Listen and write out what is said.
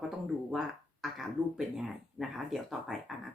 ก็ต้องดูว่าอาการลูกเป็นยังไงนะคะ เดี๋ยวต่อไปอนา